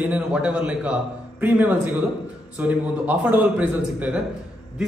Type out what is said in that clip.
ಏನೇನು what ever like premium ಅಲ್ಲಿ ಸಿಗೋದು. ಸೊ ನಿಮ್ಗೊಂದು ಅಫೋರ್ಡಬಲ್ ಪ್ರೈಸ್ ಅಲ್ಲಿ ಸಿಗ್ತಾ ಇದೆ.